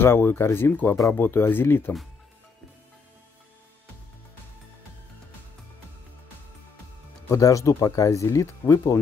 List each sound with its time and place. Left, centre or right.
0.0 s speech: left
7.3 s speech: left